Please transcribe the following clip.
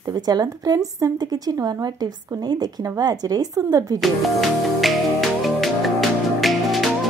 ତେବେ ଚାଲନ୍ତୁ ଫ୍ରେଣ୍ଡସ୍, ସେମିତି କିଛି ନୂଆ ନୂଆ ଟିପ୍ସକୁ ନେଇ ଦେଖିନେବା ଆଜିର ଏଇ ସୁନ୍ଦର ଭିଡ଼ିଓଟିକୁ।